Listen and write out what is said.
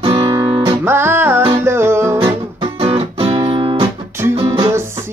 My love to the sea.